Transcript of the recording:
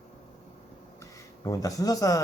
이건 다 순서상.